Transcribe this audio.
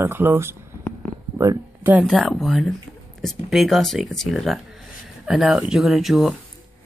Close, but then that one is bigger, so you can see like that. And now you're gonna draw.